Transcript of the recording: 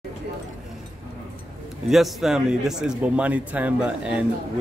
Yes, family, this is Bomani Tyehimba, and